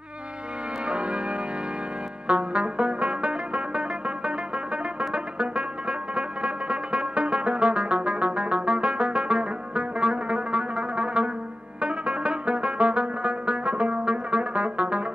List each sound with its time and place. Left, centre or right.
0.8 s music: right